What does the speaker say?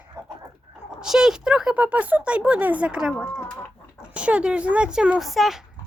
Ще їх трохи попасу та й буду закривати. Що, друзі, на цьому все.